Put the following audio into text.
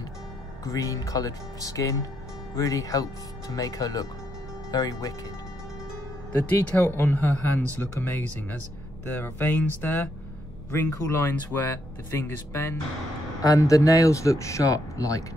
Green coloured skin really helps to make her look very wicked. The detail on her hands look amazing, as there are veins there, wrinkle lines where the fingers bend, and the nails look sharp like